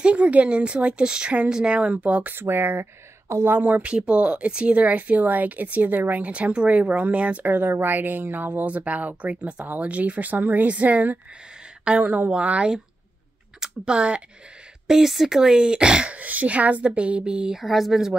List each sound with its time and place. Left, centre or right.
0.0 s speech: right
2.3 s speech: right
3.4 s speech: right
3.8 s speech: right
7.4 s speech: right
14.9 s a woman's voice: centre
16.2 s speech: right
17.6 s speech: centre